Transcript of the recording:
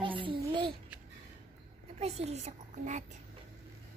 Sili. Apa sili sa coconut?